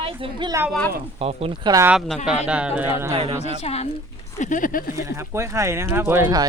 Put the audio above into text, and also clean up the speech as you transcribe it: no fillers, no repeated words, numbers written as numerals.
ถึงพี่ลาวัน ขอบคุณครับนะก็ได้แล้วนะฮะเนาะ ไม่ใช่ฉัน นี่นะครับกล้วยไข่นะครับ กล้วยไข่